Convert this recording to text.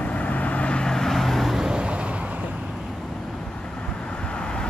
(no speech)